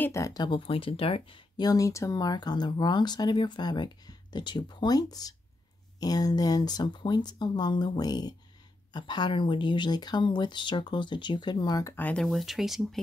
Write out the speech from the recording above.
That double pointed dart, you'll need to mark on the wrong side of your fabric the 2 points and then some points along the way. A pattern would usually come with circles that you could mark either with tracing paper.